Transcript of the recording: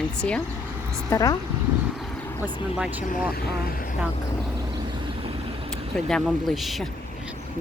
Станція стара. Ось ми бачимо, так, пройдемо ближче.